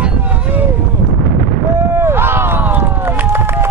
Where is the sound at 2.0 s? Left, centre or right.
Right.